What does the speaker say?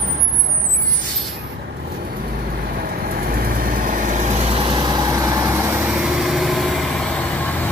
(no speech)